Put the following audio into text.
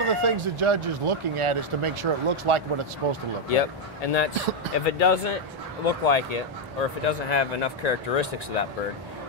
Of the things the judge is looking at is to make sure it looks like what it's supposed to look like. Yep, and that's, if it doesn't look like it, or if it doesn't have enough characteristics of that bird,